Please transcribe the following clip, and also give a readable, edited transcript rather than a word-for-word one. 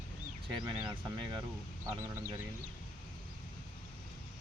Chairman అయిన సమ్మయ్య గారు పాల్గొనడం జరిగింది.